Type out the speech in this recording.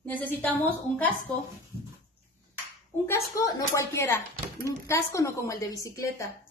Necesitamos un casco. Un casco no cualquiera, un casco no como el de bicicleta.